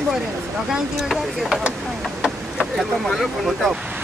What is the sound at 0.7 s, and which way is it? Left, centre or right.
Speech, centre.